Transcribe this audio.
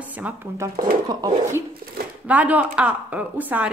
Passiamo appunto al trucco occhi. Vado a usare